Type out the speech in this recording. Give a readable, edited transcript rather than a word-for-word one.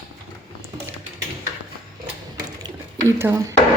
इथं.